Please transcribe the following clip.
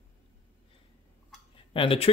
And the trick